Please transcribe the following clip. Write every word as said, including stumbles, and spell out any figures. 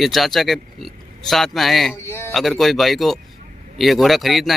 ये चाचा के साथ में आए हैं। अगर कोई भाई को ये घोड़ा खरीदना।